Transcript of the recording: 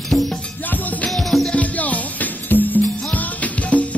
Y'all what's going on down, y'all? Huh?